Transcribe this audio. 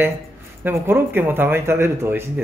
でもコロッケもたまに食べると美味しいんで。